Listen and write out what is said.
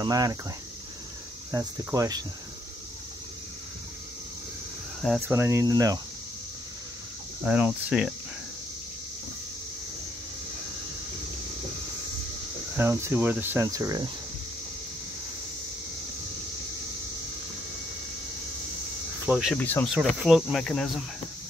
Automatically? That's the question. That's what I need to know. I don't see it. I don't see where the sensor is. Float should be some sort of float mechanism.